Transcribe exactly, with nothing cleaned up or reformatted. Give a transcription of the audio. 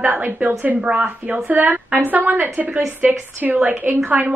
That like built-in bra feel to them. I'm someone that typically sticks to like incline.